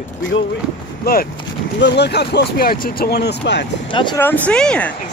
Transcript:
We go, look how close we are to one of the spots. That's what I'm saying.